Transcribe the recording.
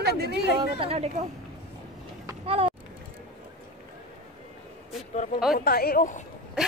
Oh, tanaw di ko. Hello. Oh, tae oh.